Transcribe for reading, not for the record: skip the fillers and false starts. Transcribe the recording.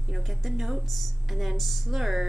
Get the notes and then slur.